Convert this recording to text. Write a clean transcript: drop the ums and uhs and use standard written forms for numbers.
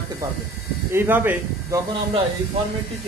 পারবে। এইভাবে যখন আমরা এই ফরম্যাটটিকে।